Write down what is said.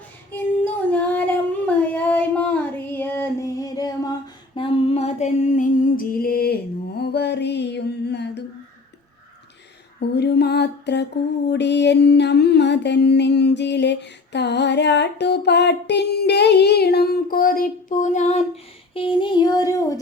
ഇന്നു ഞാനമ്മയായി മാറിയ നേരമാ നമ്മ തൻ നെഞ്ചിലെ നോവറിയുന്നതും. ഒരു മാത്ര കൂടി എന്നമ്മ തൻ നെഞ്ചിലെ താരാട്ടുപാട്ടിന്റെ ഈണം കൊതിപ്പു ഞാൻ. ഇനിയൊരു.